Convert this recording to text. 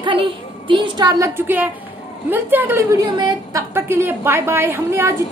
नहीं, 3 स्टार लग चुके हैं। मिलते हैं अगली वीडियो में, तब तक के लिए बाय बाय। हमने आज।